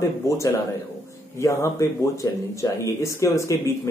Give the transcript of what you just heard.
पे बो चला रहे हो, यहां पे बो चलनी चाहिए, इसके और इसके बीच में।